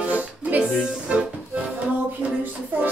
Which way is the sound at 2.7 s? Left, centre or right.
Right.